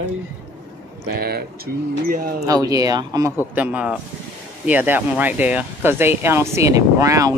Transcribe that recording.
Back to reality. Oh yeah, I'm gonna hook them up. Yeah, that one right there. Because I don't see any brown.